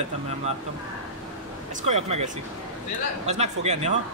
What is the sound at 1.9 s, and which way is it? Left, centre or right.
Speech, centre.